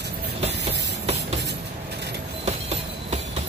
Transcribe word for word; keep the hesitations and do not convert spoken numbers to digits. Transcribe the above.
(no speech)